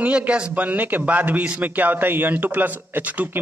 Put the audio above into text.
Ammonia gas बनने के बाद भी इसमें क्या होता है, N2 plus H2 की।